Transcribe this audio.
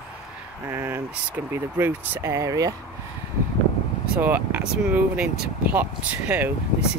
And this is going to be the roots area. So as we're moving into plot 2, this